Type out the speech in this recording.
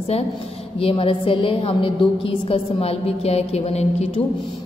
है। ये हमारा सेल है, हमने दो कीज़ का इस्तेमाल भी किया है, K1 and K2।